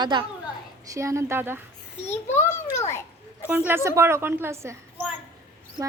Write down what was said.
দাদা, শিয়ানের দাদা। শিবম রয়। কোন ক্লাসে পড়ো? কোন ক্লাসে? 1।